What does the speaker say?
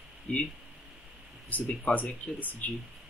E o que você tem que fazer aqui é decidir.